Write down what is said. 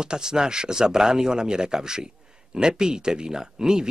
Otac naš zabranio nam je rekavši: ne pijte vina, ni.